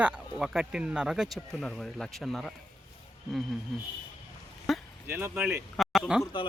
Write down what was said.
1.5గా చెప్తున్నారు మరి, 1.5 లక్ష. ಜೈನಪ್ನಹಳ್ಳಿ, ತುಮಕೂರು.